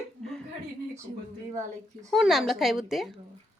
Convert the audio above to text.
શું નામ લખાવ્યું તે?